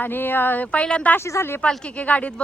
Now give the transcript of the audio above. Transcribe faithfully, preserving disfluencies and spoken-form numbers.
आणि अं, पहिल्यांदा अशी झाली पालखी की गाडीत.